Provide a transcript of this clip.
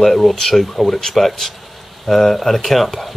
or two, I would expect, and a cap.